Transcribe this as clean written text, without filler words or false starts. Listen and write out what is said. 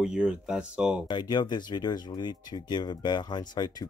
Years, that's all. The idea of this video is really to give a bit of hindsight to